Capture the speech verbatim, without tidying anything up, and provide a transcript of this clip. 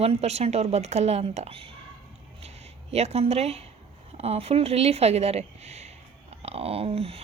One percent ಅವ್ರು ಬದುಕಲ್ಲ ಅಂತ. ಯಾಕಂದರೆ ಫುಲ್ ರಿಲೀಫ್ ಆಗಿದ್ದಾರೆ.